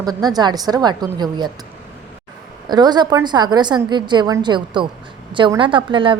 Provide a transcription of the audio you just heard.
जाडसर वाटून घेऊयात. रोज आपण सागरसंगीत जेवण जेवतो. जेवणात आपल्याला.